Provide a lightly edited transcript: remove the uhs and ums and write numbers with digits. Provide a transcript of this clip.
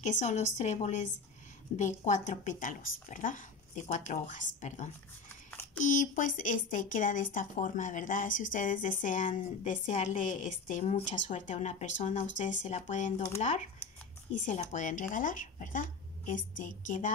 Que son los tréboles de 4 pétalos, ¿verdad? De 4 hojas, perdón. Y pues queda de esta forma, ¿verdad? Si ustedes desean desearle mucha suerte a una persona, ustedes se la pueden doblar y se la pueden regalar, ¿verdad? Queda.